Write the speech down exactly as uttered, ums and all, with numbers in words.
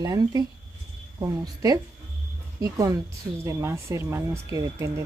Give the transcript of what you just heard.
Adelante con usted y con sus demás hermanos que dependen.